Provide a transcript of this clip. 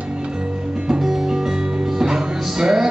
Every